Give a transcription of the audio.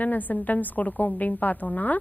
என்னென்ன சிம்டம்ஸ் கொடுக்கும் அப்படின்னு பார்த்தோம்னா,